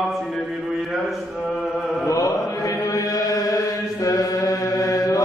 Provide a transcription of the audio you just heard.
Și ne miluiește. Doamne miluiește!